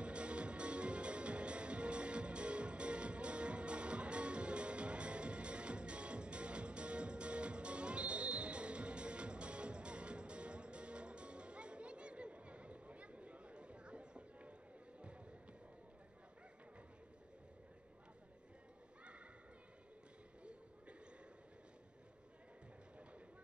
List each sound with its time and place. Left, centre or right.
0.0 s music: right